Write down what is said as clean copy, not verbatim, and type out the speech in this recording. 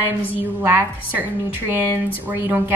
You lack certain nutrients or you don't get